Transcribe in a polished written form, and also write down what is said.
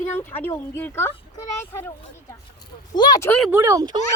그냥 자리 옮길까? 그래, 자리 옮기자. 우와, 저기 모래 엄청.